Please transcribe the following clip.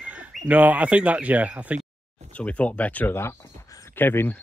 No, I think that's, yeah, I think. So we thought better of that. Kevin.